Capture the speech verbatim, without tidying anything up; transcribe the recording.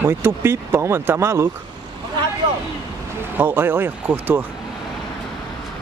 Muito pipão, mano, tá maluco. Olha, olha, cortou.